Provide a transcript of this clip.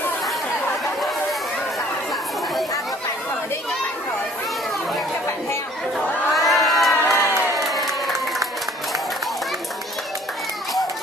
Các bạn thổi đi, các bạn thổi. Các bạn theo.